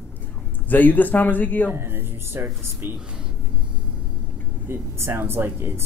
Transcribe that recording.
Is that you this time, Ezekiel? And as you start to speak, it sounds like it's